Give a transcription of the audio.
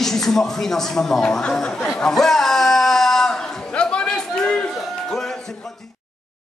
Je suis sous morphine en ce moment. Hein. Au revoir. La bonne excuse. Ouais, c'est pratique.